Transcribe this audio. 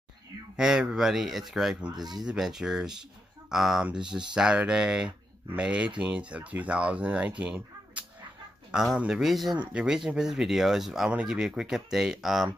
Hey everybody, it's Greg from Dizzy's Adventures. This is Saturday, May 18th of 2019. The reason for this video is I want to give you a quick update.